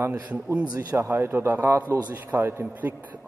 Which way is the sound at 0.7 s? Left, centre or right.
Right.